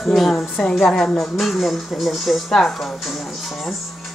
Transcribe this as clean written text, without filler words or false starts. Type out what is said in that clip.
You know what I'm saying? You got to have enough meat in them fish tacos, you know what I'm saying?